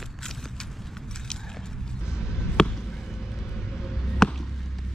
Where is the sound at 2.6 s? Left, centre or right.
Centre.